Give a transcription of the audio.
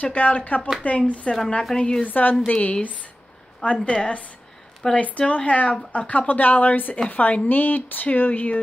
Took out a couple things that I'm not going to use on this, but I still have a couple dollars if I need to use.